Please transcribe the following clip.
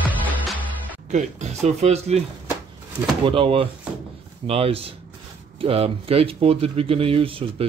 Okay, so firstly, we've got our nice gauge board that we're going to use. So it's